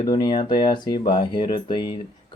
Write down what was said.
दुनिया तयासी बाहेर तै.